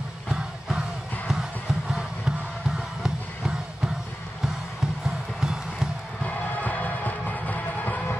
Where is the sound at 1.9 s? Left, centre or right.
Centre.